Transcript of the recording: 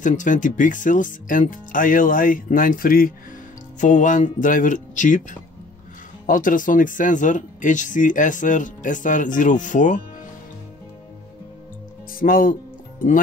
120 pixels and ILI 9341 driver chip, ultrasonic sensor HCSR SR04, small